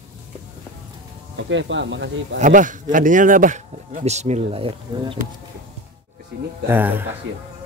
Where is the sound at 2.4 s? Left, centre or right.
Right.